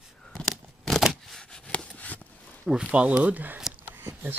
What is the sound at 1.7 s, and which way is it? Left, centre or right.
Chopping, left.